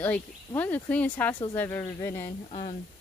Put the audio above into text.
Like, one of the cleanest hostels I've ever been in.